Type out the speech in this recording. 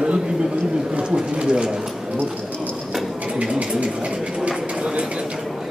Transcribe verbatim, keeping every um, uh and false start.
Even even even before there, like, I looked at it. I can use any.